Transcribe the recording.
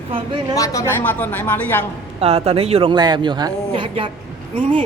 ฝากด้วยนะ มาตอนไหนมาตอนไหนมาหรือยัง ตอนนี้อยู่โรงแรมอยู่ฮะ อยากนี่นี่